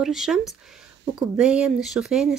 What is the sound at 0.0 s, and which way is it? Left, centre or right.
Speech, centre.